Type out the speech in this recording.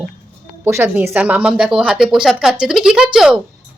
প্রসাদ নিয়ে এসছে। আর মাম্মাম দেখো হাতে প্রসাদ খাচ্ছে। তুমি কি খাচ্ছ?